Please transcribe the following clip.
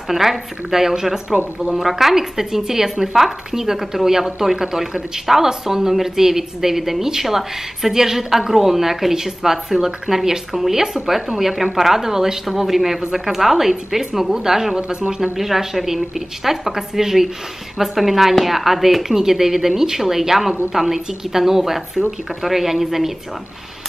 Понравится, когда я уже распробовала Мураками. Кстати, интересный факт, книга, которую я вот только-только дочитала, «Сон номер 9» Дэвида Митчелла, содержит огромное количество отсылок к норвежскому лесу, поэтому я прям порадовалась, что вовремя его заказала, и теперь смогу даже вот, возможно, в ближайшее время перечитать, пока свежи воспоминания о книге Дэвида Митчелла, и я могу там найти какие-то новые отсылки, которые я не заметила.